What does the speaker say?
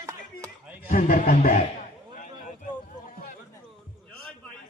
सुंदर कमबॅक.